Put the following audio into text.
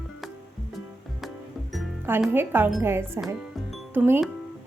आणि हे काढून घ्यायचं आहे. तुम्ही.